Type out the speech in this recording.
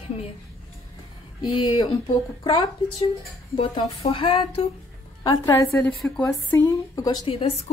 E um pouco cropped, botão forrado. Atrás ele ficou assim, eu gostei das cores.